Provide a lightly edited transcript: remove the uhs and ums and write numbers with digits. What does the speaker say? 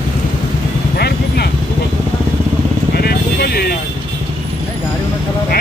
बाहेर फुक ना, अरे फुको ये. गाड़ी में चला.